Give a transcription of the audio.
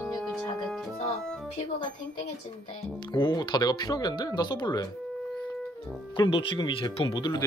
근육을 자극해서 피부가 탱탱해진대. 오, 다 내가 필요하겠는데? 나 써볼래. 그럼 너 지금 이 제품 모델로.